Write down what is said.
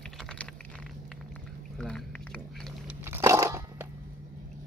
ខ្លាំងជាប់។